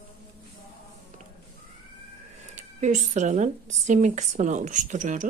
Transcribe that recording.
Bir üst sıranın zemin kısmını oluşturuyoruz.